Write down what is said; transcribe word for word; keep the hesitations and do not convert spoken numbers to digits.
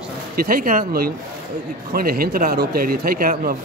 Do you take anything, like, you kind of hinted at it up there, do you take anything of